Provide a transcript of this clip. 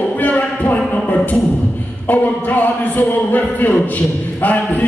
We are at point number 2. Our God is our refuge, and He